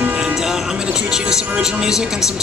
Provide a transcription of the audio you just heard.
And I'm going to treat you to some original music and some